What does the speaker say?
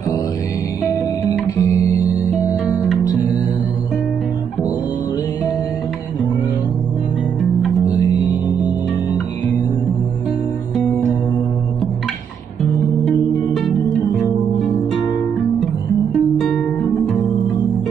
I can't help falling in love with you.